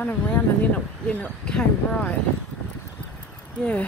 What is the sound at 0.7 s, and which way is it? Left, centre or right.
Speech, centre.